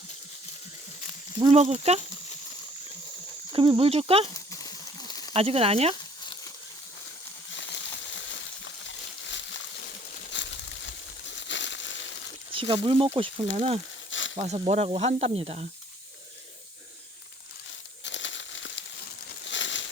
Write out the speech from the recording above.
물 먹을까? 금이 물 줄까? 아직은 아니야? 지가 물 먹고 싶으면은 와서 뭐라고 한답니다.